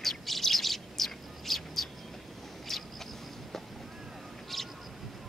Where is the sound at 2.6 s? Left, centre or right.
Centre.